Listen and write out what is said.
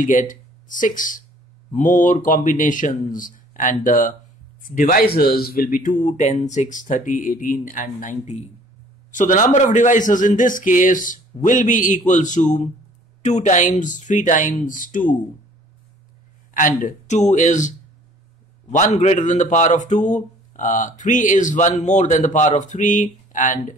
Get 6 more combinations, and the divisors will be 2, 10, 6, 30, 18 and 90. So the number of divisors in this case will be equal to 2 times 3 times 2, and 2 is 1 greater than the power of 2, 3 is 1 more than the power of 3, and